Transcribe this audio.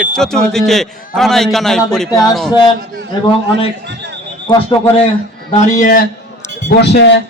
চতুর্দিকে কানায় কানায় পরিপূর্ণ। এবং অনেক কষ্ট করে দাঁড়িয়ে বসে।